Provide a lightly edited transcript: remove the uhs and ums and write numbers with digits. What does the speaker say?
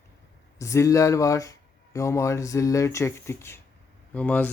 Ziller var. Yomar zilleri çektik. Yomar.